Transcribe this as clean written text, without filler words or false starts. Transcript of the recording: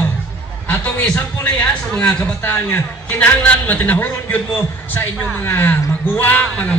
Atong isample niya sa mga kabataan nga kinahanglan matinahuron gyud mo sa inyong mga maguwang, mga.